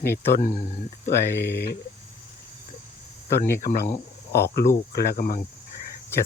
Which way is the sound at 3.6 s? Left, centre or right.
Left.